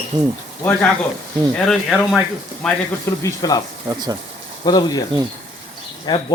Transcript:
বয়স আগর, এরও মাই রেকর্ড ছিল 20 প্লাস। আচ্ছা। কথা বুঝিয়েন।